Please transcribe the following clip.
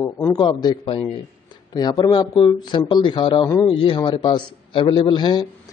उनको आप देख पाएंगे। तो यहाँ पर मैं आपको सैंपल दिखा रहा हूँ, ये हमारे पास अवेलेबल हैं।